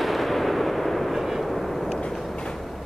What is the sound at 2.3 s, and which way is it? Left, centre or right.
Train, left.